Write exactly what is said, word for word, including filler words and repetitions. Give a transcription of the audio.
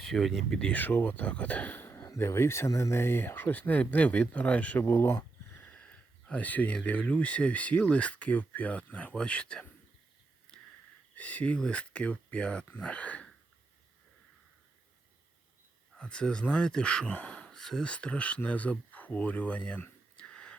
Сьогодні підійшов отак от, дивився на неї, щось не, не видно раніше було. А сьогодні дивлюся, всі листки в п'ятнах, бачите? Всі листки в п'ятнах. А це знаєте що? Це страшне захворювання.